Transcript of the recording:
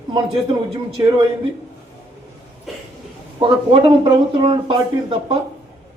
మనం చేస్తున్న ఉద్యమం చేరువైంది. ఒక కూటమి ప్రభుత్వంలోని పార్టీలు తప్ప.